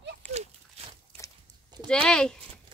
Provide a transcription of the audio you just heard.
جی.